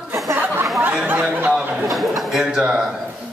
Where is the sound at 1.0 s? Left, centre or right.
Right.